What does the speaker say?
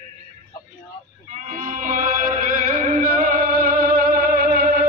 अपने आप को।